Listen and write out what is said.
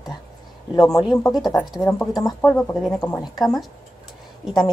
Lo molí un poquito para que estuviera un poquito más polvo, porque viene como en escamas. Y también